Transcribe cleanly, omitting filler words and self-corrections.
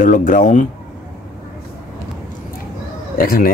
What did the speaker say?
হলো গ্রাউন্ড। এখানে।